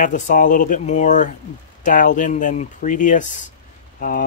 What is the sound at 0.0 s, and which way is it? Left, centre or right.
Speech, left.